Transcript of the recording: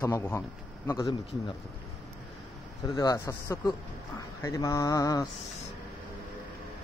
卵飯。なんか全部気になるところ。それでは早速入ります。